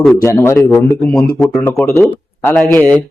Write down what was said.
జనవరి 2కు ముందు పుట్టి ఉండకూడదు. అలాగే.